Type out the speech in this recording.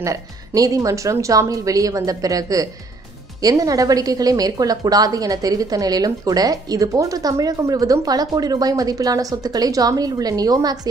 நீதிமன்றம் ஜாமீனில் வெளியே வந்த பிறகு எந்த நடவடிக்கைகளை மேற்கொள்ளக்கூடாது என தெரிவித்த நிலையிலும் கூட இதுபோன்று தமிழகம் முழுவதும் பல கோடி ரூபாய் மதிப்பிலான சொத்துக்களை ஜாமீனில் உள்ள நியோமேக்ஸ்